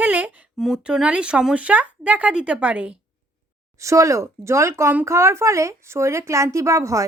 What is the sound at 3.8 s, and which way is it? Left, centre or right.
Speech, right.